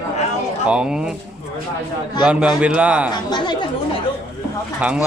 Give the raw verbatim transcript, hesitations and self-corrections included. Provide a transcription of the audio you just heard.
ของ ดอนเมืองวิลล่า มาให้ทางนู้นหน่อยลูก ถัง